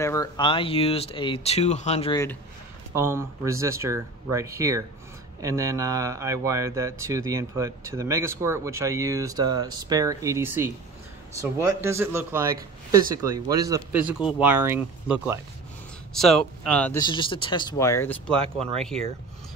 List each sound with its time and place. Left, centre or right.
0.0 s speech: centre
2.9 s speech: centre
11.8 s speech: centre